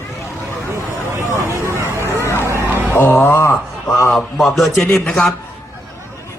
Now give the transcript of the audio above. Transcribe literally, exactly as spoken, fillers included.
อ๋อ เอ่อมอบโดยเจนิ่มนะครับ